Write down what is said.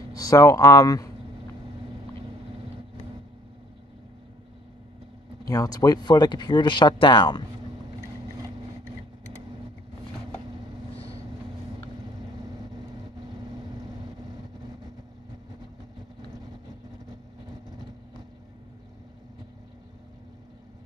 So, you know, let's wait for the computer to shut down.